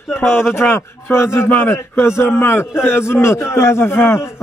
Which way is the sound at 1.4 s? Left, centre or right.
Left.